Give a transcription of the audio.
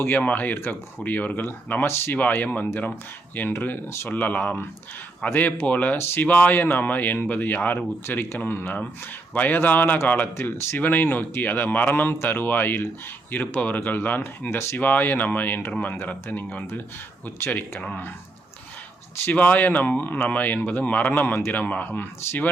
ஆரோக்கியமாக இருக்கக்கூடியவர்கள் நமசிவாய மந்திரம் என்று சொல்லலாம். அதே போல் சிவாய நம என்பது யார் உச்சரிக்கணும்னா, வயதான காலத்தில் சிவனை நோக்கி, அதை மரணம் தருவாயில் இருப்பவர்கள்தான் இந்த சிவாய நம என்ற மந்திரத்தை நீங்கள் உச்சரிக்கணும். சிவாய நம என்பது மரண மந்திரமாகும்.